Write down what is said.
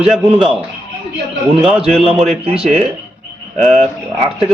গুনগাঁও jail নম্বর 31-এ 8 থেকে